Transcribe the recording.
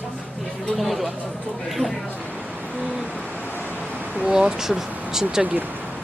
너무 좋아. 우와, 줄 진짜 길어.